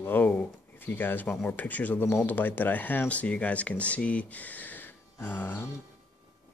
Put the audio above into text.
Below if you guys want more pictures of the Moldavite that I have so you guys can see.